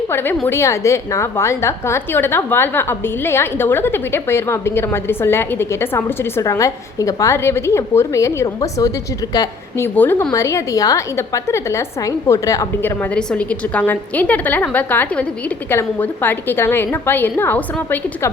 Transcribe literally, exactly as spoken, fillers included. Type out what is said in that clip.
போடவே முடியாது, நான் வாழ்ந்தா கார்த்தியோட தான் வாழ்வேன், அப்படி இல்லையா இந்த உலகத்தை விட்டே போயிடுவேன் அப்படிங்கிற மாதிரி சொல்ல, இதை கேட்ட சாமுண்டீஸ்வரி சொல்றாங்க, இங்க பாரு ரேவதி, என் பொறுமையை நீ ரொம்ப சோதிச்சுட்டு இருக்க, நீ ஒழுங்கு மரியாதையா இந்த பத்திரத்துல சைன் போட்டுற அப்படிங்கிற மாதிரி சொல்லிக்கிட்டு இருக்காங்க. இந்த இடத்துல நம்ம கார்த்தி வந்து வீட்டுக்கு கிளம்பும் போது பாட்டி கேட்குறாங்க, என்னப்பா என்ன அவசரமா போய்கிட்டு இருக்க?